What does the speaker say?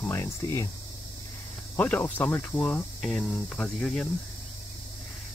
Mayans.de. Heute auf Sammeltour in Brasilien.